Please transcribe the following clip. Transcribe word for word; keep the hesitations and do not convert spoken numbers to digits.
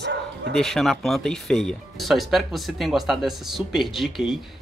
E deixando a planta aí feia. Só espero que você tenha gostado dessa super dica aí.